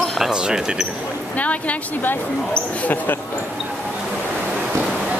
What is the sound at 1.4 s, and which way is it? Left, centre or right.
Speech, left.